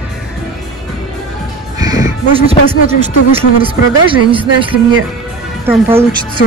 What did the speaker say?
Может быть, посмотрим, что вышло на распродаже. Я не знаю, если мне там получится.